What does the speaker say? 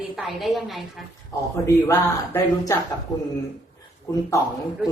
ไตได้ยังไงคะ อ๋อพอดีว่าได้รู้จักกับคุณต๋อง